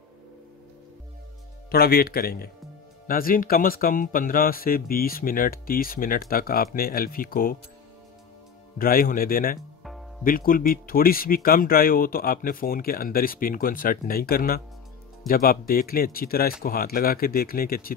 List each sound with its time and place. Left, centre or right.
1.7 s speech: left
8.7 s speech: left